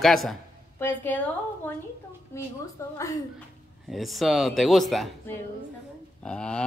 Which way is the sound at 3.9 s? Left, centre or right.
Centre.